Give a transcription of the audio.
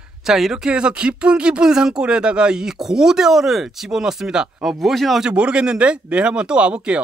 자, 이렇게 해서 깊은 깊은 산골에다가 이 고대어를 집어넣습니다. 무엇이 나올지 모르겠는데 내일 한번 또 와볼게요.